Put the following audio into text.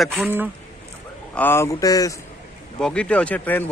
ଦେଖୁନ୍, ଗୁଟେ ବଗିଟେ ଅଛେ, ଟ୍ରେନ୍।